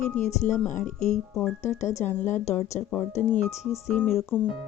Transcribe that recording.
নিয়েছিলাম। আর এই পর্দাটা, জানলার দরজার পর্দা নিয়েছি সেম এরকম।